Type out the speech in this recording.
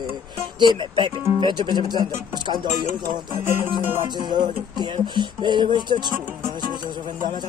Dime, baby, buscando yo.